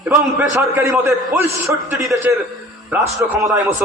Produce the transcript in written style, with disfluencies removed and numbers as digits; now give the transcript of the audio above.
এবং বেসরকারি মতে 65টি দেশের রাষ্ট্র ক্ষমতায়।